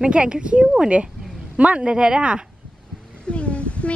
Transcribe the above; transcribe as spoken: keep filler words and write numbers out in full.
แมงแข็งคิ้วๆเด้ มันแท้ๆเด้อค่ะ แมง